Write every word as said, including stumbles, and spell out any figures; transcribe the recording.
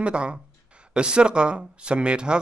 متعة، السرقة سميتها.